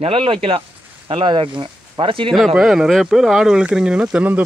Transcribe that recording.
நிழல் வைக்கலாம், நல்லா இதாக இருக்குங்க. வறட்சிலையும் இப்போ நிறைய பேர் ஆடு வளர்க்குறீங்கன்னா தென்னந்தோப்பு.